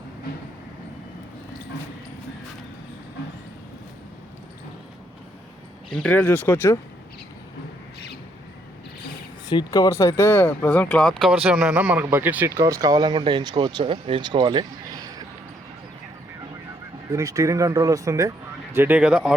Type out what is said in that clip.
Interior చూసుకోవచ్చు. Seat covers అయితే present cloth కవర్సే ఉన్నాయన్న. మనకు bucket seat covers కావాలనుకుంటే వేయించుకోవచ్చు, వేయించుకోవాలి. దీనికి స్టీరింగ్ కంట్రోల్ వస్తుంది. జెడ్డే కదా.